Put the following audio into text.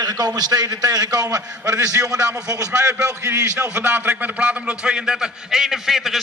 Tegenkomen, steden tegenkomen. Maar het is de jonge dame volgens mij uit België die snel vandaan trekt met de plaat nummer 32. 41 is.